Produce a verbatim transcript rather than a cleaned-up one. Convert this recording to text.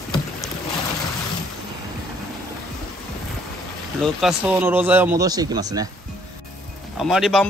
ろ過槽のろ材を戻していきますね。あまりバン